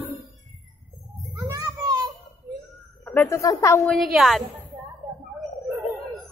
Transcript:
Ada tukang tawanya kian.